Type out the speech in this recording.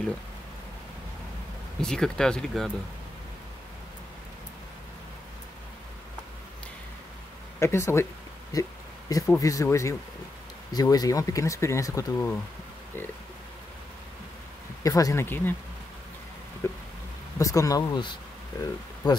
Indica que tá desligado. Aí pessoal, esse foi o vídeo de hoje aí. Uma pequena experiência que eu tô fazendo aqui, né? Buscando novos.